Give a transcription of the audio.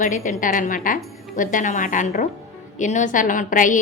తింటారనమాట, వద్దన్నమాట అనరు. ఎన్నోసార్లు మన ఫ్రై.